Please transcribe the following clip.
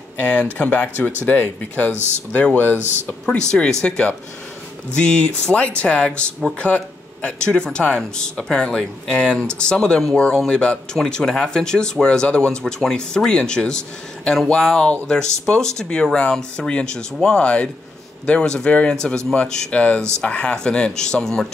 and come back to it today because there was a pretty serious hiccup. The FlyteTags were cut at two different times, apparently, and some of them were only about 22 and a half inches, whereas other ones were 23 inches. And while they're supposed to be around 3 inches wide, there was a variance of as much as a half an inch. Some of them were